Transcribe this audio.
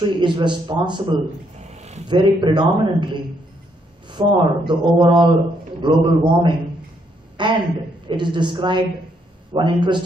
Is responsible very predominantly for the overall global warming, and it is described one interesting